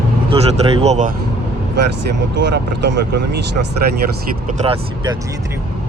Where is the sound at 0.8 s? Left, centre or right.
Centre.